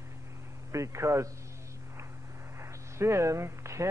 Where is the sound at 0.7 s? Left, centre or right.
Right.